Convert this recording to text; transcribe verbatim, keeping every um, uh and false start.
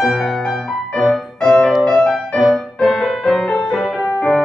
(no speech)